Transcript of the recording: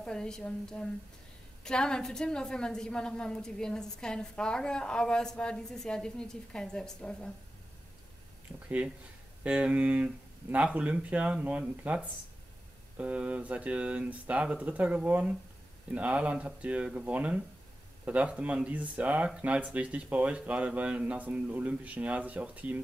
Körperlich und klar, für Timmendorf will man sich immer noch mal motivieren, das ist keine Frage, aber es war dieses Jahr definitiv kein Selbstläufer. Okay. Nach Olympia, 9. Platz, seid ihr in Stare Dritter geworden. In Arland habt ihr gewonnen. Da dachte man, dieses Jahr knallt's richtig bei euch, gerade weil nach so einem olympischen Jahr sich auch Teams